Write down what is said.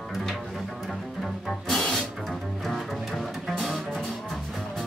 (no speech)